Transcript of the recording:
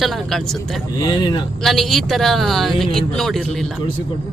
ಚೆನ್ನಾಗಿ ಕಾಣಿಸುತ್ತೆ. ಏನಿಲ್ಲ. ನಾನು ಈ ಥರ ಇದು ನೋಡಿರಲಿಲ್ಲ. ತುಳಸಿ ಕೊಟ್ಬಿಟ್ಟು.